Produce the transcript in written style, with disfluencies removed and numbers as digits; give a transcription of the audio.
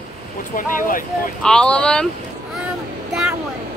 Which one do you like? All of them? That one.